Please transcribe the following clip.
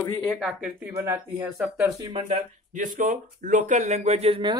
भी एक आकृति बनाती है। सप्तर्षि मंडल, जिसको लोकल लैंग्वेजेस में।